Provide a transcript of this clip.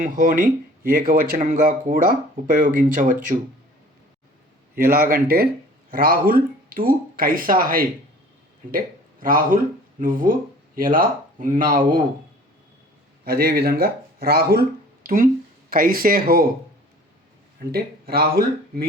హోని ఏకవచనంగా కూడా ఉపయోగించవచ్చు. ఎలాగంటే రాహుల్ తూ కైసా హై అంటే రాహుల్ నువ్వు ఎలా ఉన్నావు. అదేవిధంగా రాహుల్ తుమ్ కైసే హో అంటే రాహుల్.